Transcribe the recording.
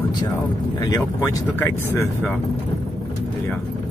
Alto. Ali é o point do kitesurf, ó. Ali, ó.